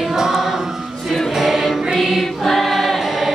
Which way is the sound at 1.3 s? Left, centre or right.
Centre.